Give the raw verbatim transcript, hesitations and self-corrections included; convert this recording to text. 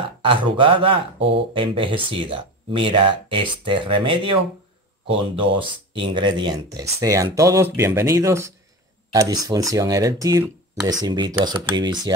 Arrugada o envejecida. Mira este remedio con dos ingredientes. Sean todos bienvenidos a Disfunción Eréctil. Les invito a suscribirse.